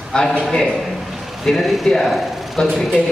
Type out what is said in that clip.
ಮಾಡಲಿಕ್ಕೆ ದಿನನಿತ್ಯ ಪತ್ರಿಕೆ.